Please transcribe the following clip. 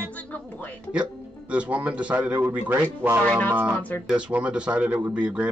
That's a good boy. Yep. This woman decided it would be great. While Sorry, not sponsored. This woman decided it would be a great